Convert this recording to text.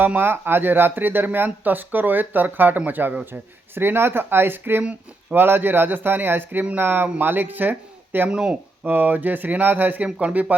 માં આજે રાત્રિ દરમિયાન તસ્કરોએ તરખાટ મચાવ્યો છે. શ્રીનાથ આઈસ્ક્રીમવાળા જે રાજસ્થાની આઈસ્ક્રીમના માલિક છે, તેમનું જે શ્રીનાથ આઈસ્ક્રીમ કણબી.